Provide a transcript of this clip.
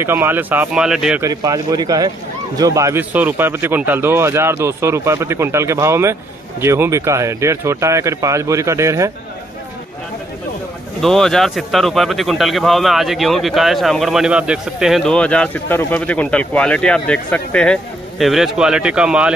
का माल है, साफ माल है, ढेर करीब 5 बोरी का है, जो 2200 रुपये प्रति क्विंटल, 2200 रुपये प्रति क्विंटल के भाव में गेहूं बिका है। ढेर छोटा है, करीब 5 बोरी का ढेर है। 2070 रुपये प्रति क्विंटल के भाव में आज ये गेहूं बिका है शामगढ़ मंडी में। आप देख सकते हैं 2070 रुपये प्रति क्विंटल। क्वालिटी आप देख सकते हैं, एवरेज क्वालिटी का माल।